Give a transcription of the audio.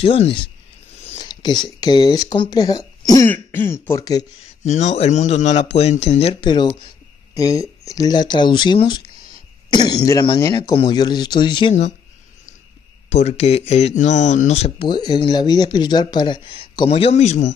Que es compleja porque no, el mundo no la puede entender, pero la traducimos de la manera como yo les estoy diciendo, porque no se puede en la vida espiritual para, como yo mismo.